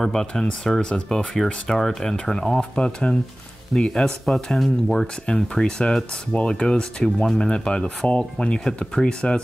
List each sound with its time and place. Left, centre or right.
0.0 s speech: centre
2.8 s speech: left
3.7 s speech: centre
5.0 s speech: centre